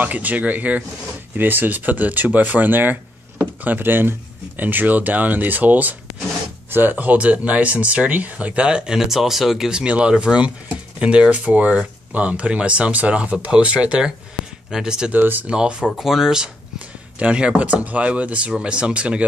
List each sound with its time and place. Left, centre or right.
0.0 s speech: right
3.3 s a sound: right
4.6 s speech: right; by 15.1 s centre
15.1 s speech: right
15.4 s speech: centre